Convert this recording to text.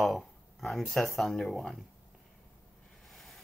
Hello, I'm Seth Thunder One.